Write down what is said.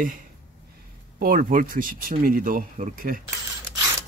볼 볼트 17mm도 이렇게.